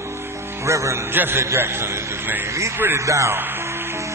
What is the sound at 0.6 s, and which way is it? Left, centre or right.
Speech, right.